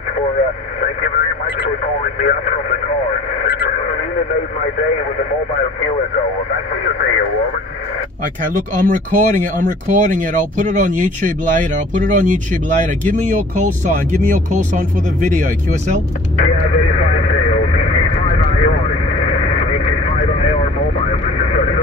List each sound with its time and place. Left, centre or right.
2.1 s speech: left
8.8 s speech: right
16.4 s radio: left
21.1 s vehicle: left